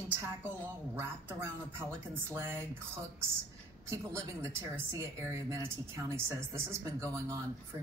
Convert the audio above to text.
Tackle all wrapped around a pelican's leg, hooks. People living in the Terra Ceia area of Manatee County says this has been going on for